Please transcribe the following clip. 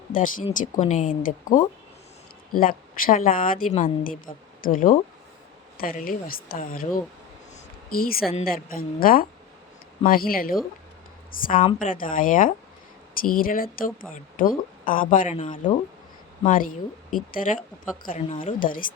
దర్శించుకునేందుకు లక్షలాది మంది భక్తులు తరలివస్తారు. ఈ సందర్భంగా మహిళలు సాంప్రదాయ చీరలతో పాటు ఆభరణాలు మరియు ఇతర ఉపకరణాలు ధరిస్తారు.